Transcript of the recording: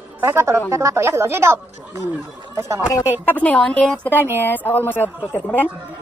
500ワット、600ワット、約50秒。 Okay. Tapos na yun, the time is almost 12:30 na ba yan?